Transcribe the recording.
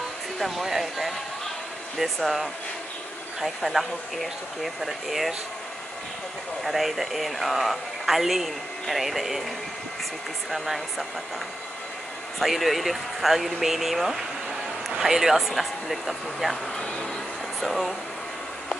Ziet er mooi uit, hè? Dus ga ik vandaag ook eerste keer voor het eerst rijden in, alleen rijden in Switi Sranan Sapata. Gaan jullie meenemen? Gaan jullie wel zien als het lukt of niet, ja? Tot zo.